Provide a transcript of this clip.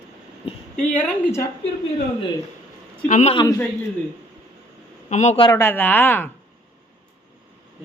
ஏய், இறங்கு, சப்பிரு போயிடும் அது. அம்மா, அம்மா. சைக்கிள் இது. அம்மா உட்கார விடாதா?